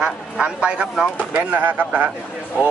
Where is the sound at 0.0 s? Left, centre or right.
Right.